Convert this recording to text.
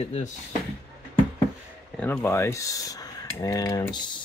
Get this in a vise and